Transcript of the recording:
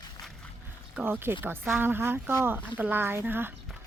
ก็เขตก่อสร้างนะคะ ก็อันตรายนะคะ